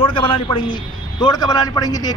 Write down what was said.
तोड़ के बनानी पड़ेंगी, तोड़ के बनानी पड़ेंगी। तो।